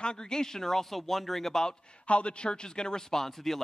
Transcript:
Congregation are also wondering about how the church is going to respond to the election.